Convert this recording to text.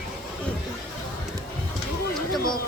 또 먹.